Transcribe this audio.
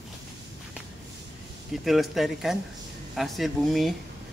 Kita lestarikan hasil bumi.